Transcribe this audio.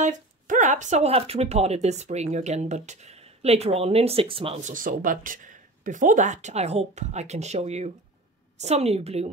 Perhaps I will have to repot it this spring again, but later on in 6 months or so. But before that, I hope I can show you some new bloom.